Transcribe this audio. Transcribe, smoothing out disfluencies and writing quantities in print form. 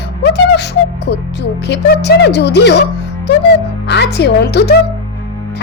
অতীব সূক্ষ্ম, চোখে পড়ছে না যদিও, তবু আছে অন্তত।